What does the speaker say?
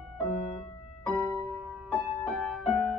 (no speech)